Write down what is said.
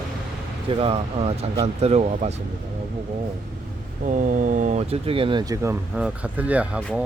제가 잠깐 들어와 봤습니다. 와보고 저쪽에는 지금 카틀리아하고.